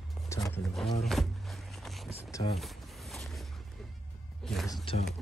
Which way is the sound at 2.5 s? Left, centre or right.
Centre.